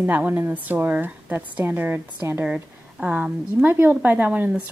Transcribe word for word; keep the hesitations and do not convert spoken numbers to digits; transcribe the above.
That one in the store. That's standard, standard. Um, you might be able to buy that one in the store.